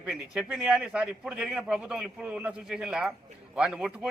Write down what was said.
చెప్పింది. కానీ సార్ ఇప్పుడు జరిగిన ప్రభుత్వం ఇప్పుడు ఉన్న సిచ్యువేషన్లో వాడిని ముట్టుకు.